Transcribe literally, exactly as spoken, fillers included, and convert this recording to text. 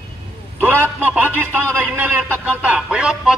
ದುರಾತ್ಮ ಪಾಕಿಸ್ತಾನದ ಹಿನ್ನೆಲೆ ಇರ್ತಕ್ಕಂಥ ಭಯೋತ್ಪಾದಕ.